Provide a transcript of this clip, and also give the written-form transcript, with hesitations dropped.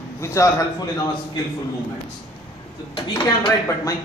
Which are helpful in our skillful movements. So we can write, but my